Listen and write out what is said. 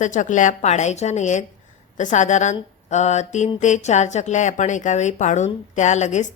चकल्या पाडायच्या नाही आहेत, तर साधारण 3 ते 4 चकल्या आपण एका वेळी पाडून त्या लगेच.